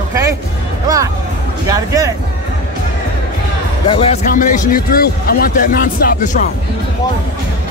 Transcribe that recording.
Okay? Come on. You gotta get it. That last combination you threw, I want that nonstop this round.